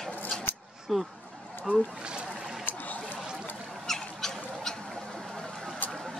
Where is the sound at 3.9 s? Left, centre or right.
Centre.